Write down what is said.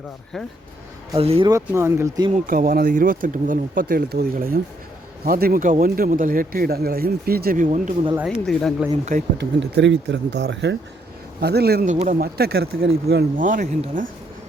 அதில் 24இல் திமுகவானது 28 முதல் 37 தொகுதிகளையும், அதிமுக 1 முதல் 8 இடங்களையும், பிஜேபி 1 முதல் 5 இடங்களையும் கைப்பற்றும் என்று தெரிவித்திருந்தார்கள். அதிலிருந்து கூட மற்ற கருத்து கணிப்புகள் மாறுகின்றன.